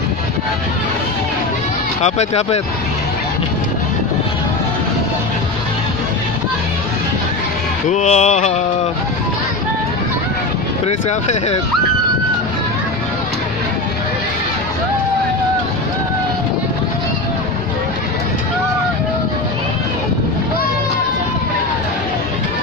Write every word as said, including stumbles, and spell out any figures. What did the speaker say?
Kapit, kapit. Wow. Prince, kapit.